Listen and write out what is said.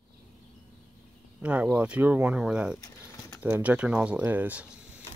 Alright, well, if you were wondering where the injector nozzle is,